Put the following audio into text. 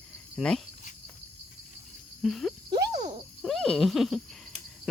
เห็นไหม นี่